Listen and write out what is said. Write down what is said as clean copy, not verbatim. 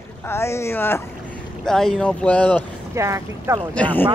Ay, mi madre. Ay, no puedo. Ya, quítalo ya.